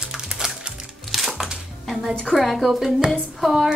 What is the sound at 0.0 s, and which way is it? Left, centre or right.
Music, centre.